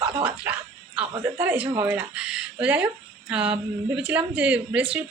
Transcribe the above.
কথাবার্তা, আমাদের দ্বারা এসব হবে না। তো যাই হোক, ভেবেছিলাম যে ব্রেস্টের।